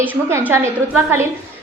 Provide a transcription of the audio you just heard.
देशमुख यांच्या नेतृत्वाखालील.